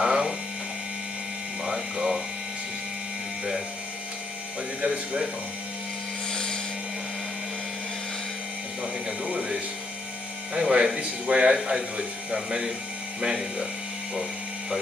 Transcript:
Now, my God, this is really bad. Where did you get this clay from? There's nothing I can do with this. Anyway, this is the way I do it. There are many, many there for.